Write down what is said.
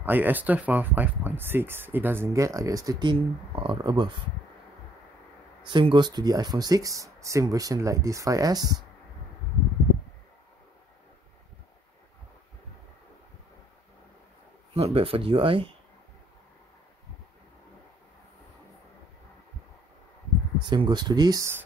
iOS 12.5.6. It doesn't get iOS 13 or above. Same goes to the iPhone 6, same version like this 5S. Not bad for the UI. Same goes to this.